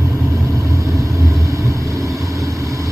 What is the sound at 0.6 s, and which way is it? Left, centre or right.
Vehicle, right.